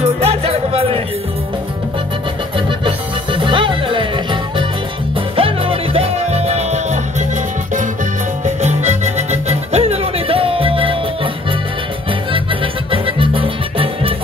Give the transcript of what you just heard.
Échale, compadre. Ándale. ¡Ven bonito! ¡Ven bonito!